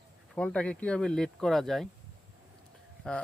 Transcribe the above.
ফলটাকে কীভাবে লেট করা যায়।